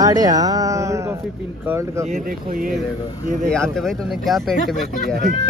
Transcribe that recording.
अरे हाँ, cold coffee P, cold coffee. ये देखो, ये देखो, ये देखो। ये आते भाई तुमने क्या पेंट में किया है?